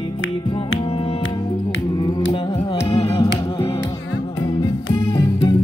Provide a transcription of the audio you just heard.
ที่ของทุ่งนา